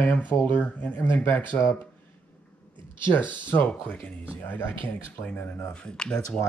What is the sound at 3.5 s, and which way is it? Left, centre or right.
Speech, centre.